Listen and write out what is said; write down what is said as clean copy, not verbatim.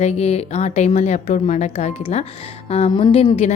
ಆ ಟೈಮಲ್ಲಿ ಅಪ್ಲೋಡ್ ಮಾಡೋಕ್ಕಾಗಿಲ್ಲ. ಮುಂದಿನ ದಿನ.